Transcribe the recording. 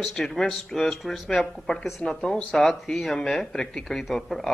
Statement students मैं आपको पढ़ के सुनाता हूँ, साथ ही मैं प्रैक्टिकली तौर पर।